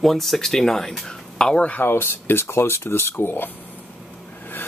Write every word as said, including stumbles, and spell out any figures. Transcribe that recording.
one sixty-nine. Our house is close to the school.